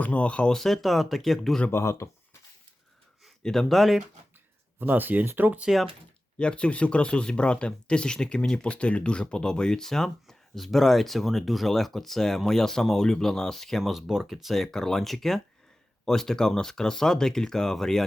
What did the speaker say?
Кожного хаосита таких дуже багато. Ідемо далі. В нас є інструкція, як цю всю красу зібрати. Тисячники мені по стилю дуже подобаються. Збираються вони дуже легко. Це моя сама улюблена схема зборки, це є карланчики. Ось така в нас краса, декілька варіантів.